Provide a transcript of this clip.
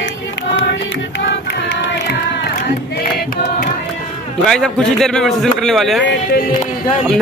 Guys अब कुछ ही देर में विसर्जन करने वाले हैं।